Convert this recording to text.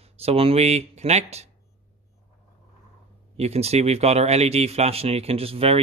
So when we connect, you can see we've got our LED flashing, and you can just very